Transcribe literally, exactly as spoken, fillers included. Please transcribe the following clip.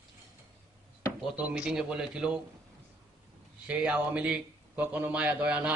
গত মিটিংয়ে বলেছিল সেই আওয়ামী লীগ কখনো মায়া দয়া না।